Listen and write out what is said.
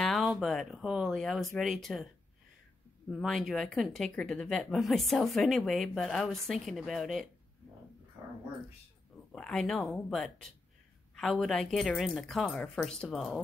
Now, but holy, I was ready to, mind you, I couldn't take her to the vet by myself anyway, but I was thinking about it. Well, the car works. I know, but how would I get her in the car, first of all?